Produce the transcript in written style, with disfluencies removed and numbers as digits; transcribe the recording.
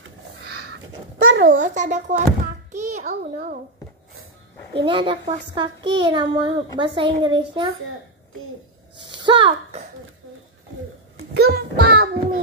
Terus ada kuas kaki. Oh no. Ini ada kuas kaki, nama bahasa Inggrisnya sock. Gempa bumi.